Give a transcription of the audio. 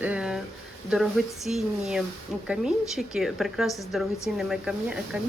Дорогоцінні камінчики, прикраси з дорогоцінними камінчиками.